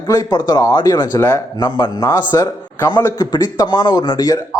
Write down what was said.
Life படத்தோட audio லான்ச்சில் நம்ம நாசர் கமலுக்கு பிடித்தமான ஒரு நடிகர்.